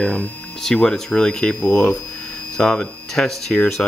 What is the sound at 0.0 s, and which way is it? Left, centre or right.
Speech, left.